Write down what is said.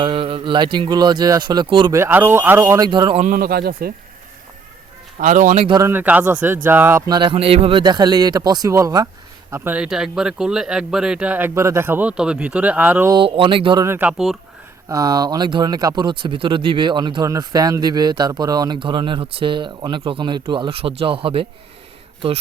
লাইটিংগুলো যে আসলে করবে, আরও অনেক ধরনের অন্য অন্য কাজ আছে, আরও অনেক ধরনের কাজ আছে যা আপনার এখন এইভাবে দেখালে এটা পসিবল না। আপনার এটা একবারে করলে একবারে এটা একবারে দেখাবো। তবে ভিতরে আরও অনেক ধরনের কাপড়, অনেক ধরনের কাপড় হচ্ছে ভিতরে দিবে, অনেক ধরনের ফ্যান দিবে, তারপরে অনেক ধরনের হচ্ছে অনেক রকমের একটু আলোকসজ্জাও হবে। তো।